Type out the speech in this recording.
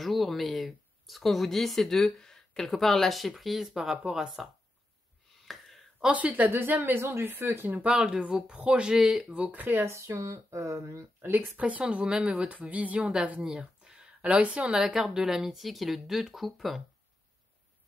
Jour, mais ce qu'on vous dit, c'est de quelque part lâcher prise par rapport à ça. Ensuite, la deuxième maison du feu qui nous parle de vos projets, vos créations, l'expression de vous-même et votre vision d'avenir. Alors ici, on a la carte de l'amitié qui est le 2 de coupe.